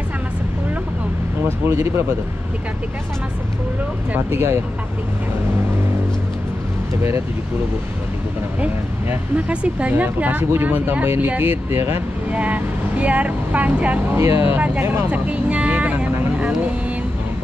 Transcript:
Sama 10, Om. Sama 10 jadi berapa tuh? 33 sama 10 jadi 43 ya? 43. Saya bayarnya 70, Bu. Buat Ibu kenang-kenangan ya. Makasih banyak ya. Makasih Bu, cuma tambahin dikit ya kan? Ya, biar panjang umur, panjang rezekinya. Ini kenang-kenangan, Bu. Amin.